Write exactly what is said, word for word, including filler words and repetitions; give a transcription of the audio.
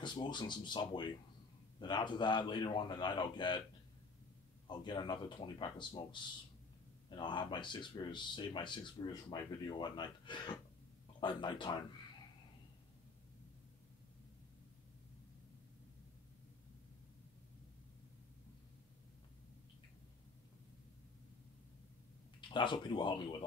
Of smokes and some Subway. Then after that, later on tonight, I'll get I'll get another twenty pack of smokes, and I'll have my six beers, save my six beers for my video at night, at nighttime. That's what people help me with.